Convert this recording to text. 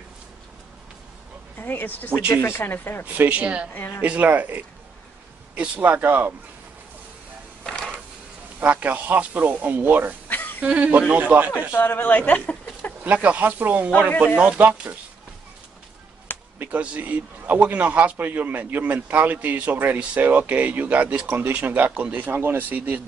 I think it's just a different Which is kind of therapy. fishing. Yeah. You know? It's like a hospital on water, but no doctors. I thought of it like that. Like a hospital on water, but no Here they are. doctors. Because I work in a hospital, your mentality is already set. Okay, you got this condition, got condition. I'm going to see this.